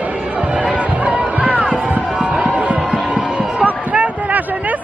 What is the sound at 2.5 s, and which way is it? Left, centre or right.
Music, right.